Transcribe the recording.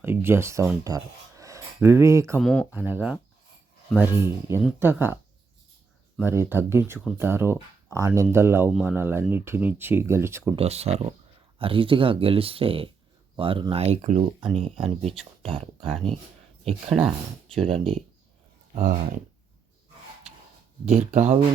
ఇది చేస్తూ ఉంటారు. వివేకము అనగా మరి ఎంతగా మరి తగ్గించుకుంటారో, ఆ నిందల అవమానాలన్నిటి నుంచి గెలుచుకుంటూ వస్తారో, ఆ రీతిగా గెలిస్తే వారు నాయకులు అని అనిపించుకుంటారు. కానీ ఇక్కడ చూడండి, దీర్ఘాయు.